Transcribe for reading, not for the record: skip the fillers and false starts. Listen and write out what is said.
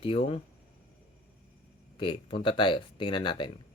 Yung, okay, punta tayo. Tingnan natin.